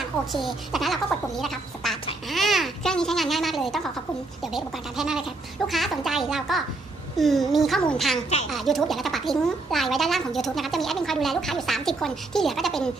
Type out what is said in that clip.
โอเค จากนั้นเราก็กดปุ่มนี้นะครับ start เครื่องนี้ใช้งานง่ายมากเลย ต้องขอขอบคุณเดอะเบสอุปกรณ์การแพทย์มากเลยครับ ลูกค้าสนใจเราก็ มีข้อมูลทาง YouTube เดี๋ยวเราจะปักลิงก์ไลน์ไว้ด้านล่างของ YouTube นะครับ จะมีแอดมินคอยดูแลลูกค้าอยู่ 30 คน ที่เหลือก็จะเป็น